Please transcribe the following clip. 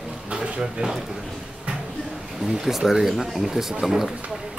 29 तारीख है ना, 29 सितंबर।